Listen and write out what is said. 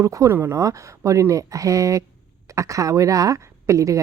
တခိၣ်န့ၣ်မ့ၢ်နီၤ. ဘျီဒုန့ၣ် အဟဲအခးဝဲဒၣ် ပလံးတဂၤ